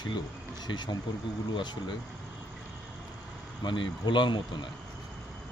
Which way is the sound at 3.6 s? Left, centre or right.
Left.